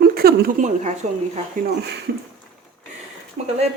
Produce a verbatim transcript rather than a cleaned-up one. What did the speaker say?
มันครึ้มทุกมื้อค่ะ ช่วงนี้ค่ะ พี่น้อง มันก็เลย